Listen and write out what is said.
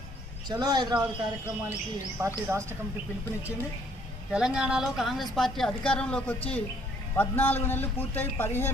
చలో హైదరాబాద్ కార్యక్రమానికి పార్టీ రాష్ట్ర కమిటీ పిలుపునిచ్చింది. తెలంగాణలో కాంగ్రెస్ పార్టీ అధికారంలోకి వచ్చి 14 నెలలు పూర్తయి 15